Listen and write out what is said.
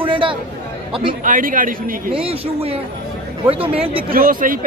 Student है, अभी ID card issue नहीं किए। नहीं इशू हुए हैं, वही तो मेन दिक्कत है। जो सही।